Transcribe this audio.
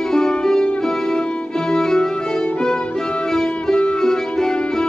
(no speech)